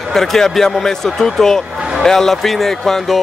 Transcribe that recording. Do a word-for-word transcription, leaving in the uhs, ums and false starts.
Perché abbiamo messo tutto e alla fine quando